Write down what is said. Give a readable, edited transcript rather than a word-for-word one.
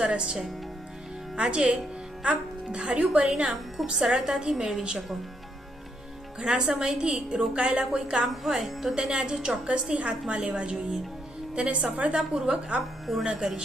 સરસ છે. આજે આપ ધાર્યું પરિણામ ખૂબ સરળતાથી મેળવી શકો. ઘણા સમયથી રોકાયેલા કોઈ કામ હોય તો તેને આજે ચોક્કસથી હાથમાં લેવા જોઈએ. તેને સફળતાપૂર્વક આપ પૂર્ણ કરી.